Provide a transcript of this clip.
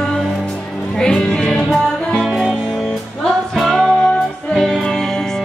Crazy about loves horses.